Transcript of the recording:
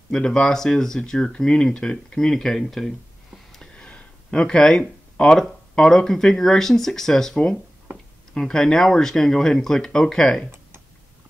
the device is that you're communicating to. Okay, auto configuration successful. Okay, now we're just going to go ahead and click OK.